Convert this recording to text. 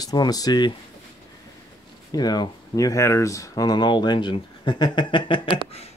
Just want to see, you know, new headers on an old engine.